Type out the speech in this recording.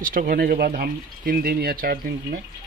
Stock होने के बाद हम 3 दिन या 4 दिन में।